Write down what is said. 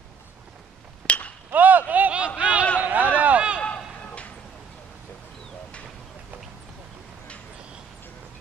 Up! Out, out.